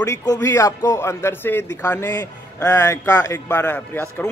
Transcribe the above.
को भी आपको अंदर से दिखाने का एक बार प्रयास करूं।